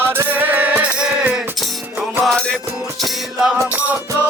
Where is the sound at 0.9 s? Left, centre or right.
Centre.